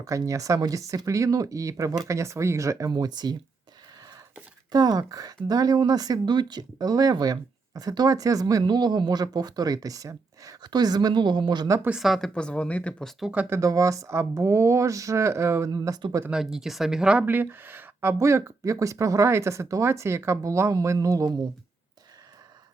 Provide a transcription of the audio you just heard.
Самодисципліну і приборкання своїх же емоцій. Так, далі у нас ідуть леви. Ситуація з минулого може повторитися. Хтось з минулого може написати, позвонити, постукати до вас, або ж наступити на одні ті самі граблі, або якось програється ситуація, яка була в минулому.